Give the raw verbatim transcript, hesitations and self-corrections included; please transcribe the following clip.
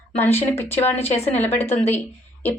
మనిషిని పిచ్చివాడిని చేసి నిలబెడుతుంది.